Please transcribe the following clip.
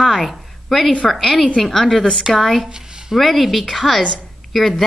Ready for anything under the sky, ready because you're